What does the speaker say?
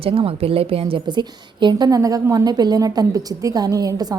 నిజంగా మాకు పెళ్ళి అయిపోయాయని చెప్పేసి ఏంటో నిన్నగాక మొన్నే పెళ్ళైనట్టు అనిపించింది, కానీ ఏంటో.